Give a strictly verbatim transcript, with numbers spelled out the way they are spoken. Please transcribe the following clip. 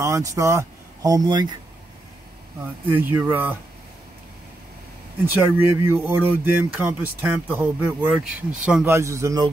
OnStar, HomeLink. Uh, there's your uh, inside rear view, auto dim, compass, temp, the whole bit works. Sun visors are no